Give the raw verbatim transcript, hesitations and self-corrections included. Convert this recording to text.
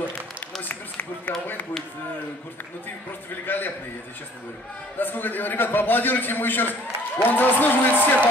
Новосибирский Курт Кобейн будет... Э, Курт, ну ты просто великолепный, я тебе честно говорю. Насколько, ребят, поаплодируйте ему еще раз. Он заслуживает всех.